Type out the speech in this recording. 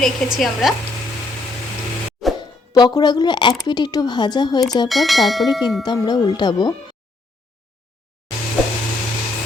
রেখেছি আমরা। পকোড়াগুলো এক পিঠ একটু ভাজা হয়ে যাওয়ার পর তারপরে কিন্তু আমরা উল্টাবো।